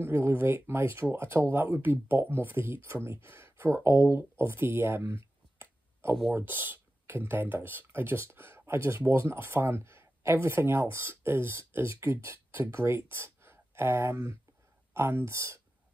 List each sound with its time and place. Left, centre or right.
0.0 s speech: right